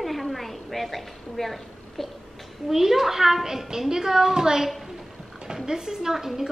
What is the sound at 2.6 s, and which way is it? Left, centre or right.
A woman's voice, centre.